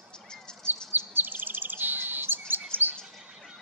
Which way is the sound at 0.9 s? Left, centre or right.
Right.